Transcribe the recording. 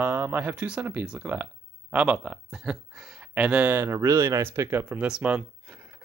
I have two centipedes. Look at that. How about that? And then a really nice pickup from this month.